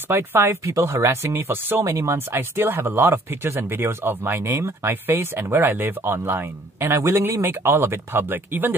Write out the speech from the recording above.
Despite 5 people harassing me for so many months, I still have a lot of pictures and videos of my name, my face, and where I live online. And I willingly make all of it public, even